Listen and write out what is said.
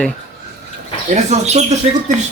এটা 1431।